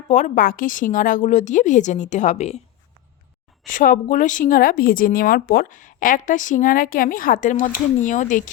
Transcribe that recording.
পর বাকি সিঙ্গারাগুলো দিয়ে ভেজে নিতে হবে। সবগুলো সিঙ্গারা ভেজে নেওয়ার পর একটা সিঙ্গারাকে আমি হাতের মধ্যে নিয়েও দেখি।